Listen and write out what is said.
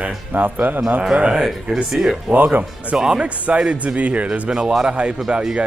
Not bad, not bad. All right, good to see you. Welcome. So I'm excited to be here. There's been a lot of hype about you guys.